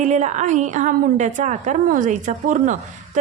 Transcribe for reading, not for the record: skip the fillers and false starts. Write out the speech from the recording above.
दिलेला आहे हा मुंड्याचा आकार मोजायचा पूर्ण. तर.